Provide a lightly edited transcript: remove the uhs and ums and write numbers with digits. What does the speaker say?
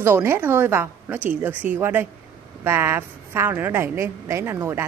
Dồn hết hơi vào, nó chỉ được xì qua đây và phao này nó đẩy lên. Đấy là nồi đạt.